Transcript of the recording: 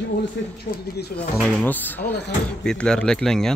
Stanogimiz betlari laklangan.